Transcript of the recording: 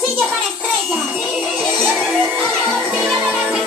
Para estrellas.